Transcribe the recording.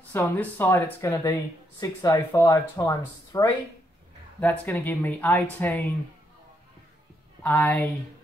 So on this side it's going to be 6A5 times 3. That's going to give me 18A.